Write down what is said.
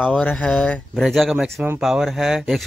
Power है, Brezza का maximum power है।